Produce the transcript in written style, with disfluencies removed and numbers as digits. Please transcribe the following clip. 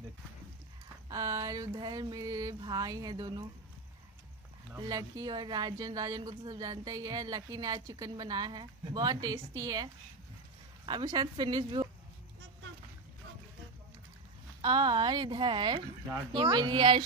और उधर मेरे भाई हैं दोनों, लकी और राजन। राजन को तो सब जानता ही है। लकी ने आज चिकन बनाया है, बहुत टेस्टी है, अभी शायद फिनिश भी हो। और इधर ये मेरी।